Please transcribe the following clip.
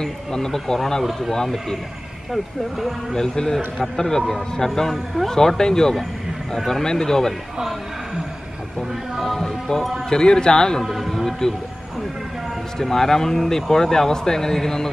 വന്നപ്പോൾ കൊറോണ പിടിച്ച് പോകാൻ പറ്റിയില്ല. ഗൾഫിൽ ഖത്തറിലൊക്കെയാണ് shut down, short time ജോബാണ്, permanent ജോബല്ല. അപ്പം ഇപ്പോൾ ചെറിയൊരു ചാനലുണ്ട് എനിക്ക് യൂട്യൂബിൽ. ജസ്റ്റ് മാരാമണ്ണിന്റെ ഇപ്പോഴത്തെ അവസ്ഥ എങ്ങനെ ഇരിക്കുന്നതെന്ന്.